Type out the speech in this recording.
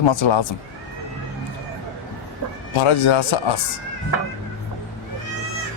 Lazım. Para cezası az.